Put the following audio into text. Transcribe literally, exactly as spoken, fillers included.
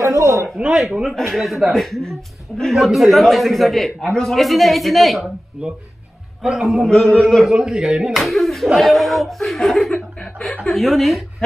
नहेको न पुगिरहेछ त। म दुई ताल भइसकिसकेँ। एकछिन है, एकछिन है। ल। यो नि।